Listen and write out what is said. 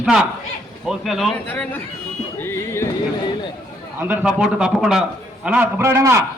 Krishna wholesale అందరి support తప్పకుండా. అన్నా సుబ్రాడనా.